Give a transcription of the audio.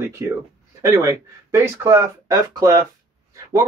Q. Anyway, bass clef, F clef. What